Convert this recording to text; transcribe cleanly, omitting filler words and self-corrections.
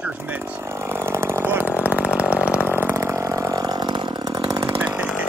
Mitts. Look.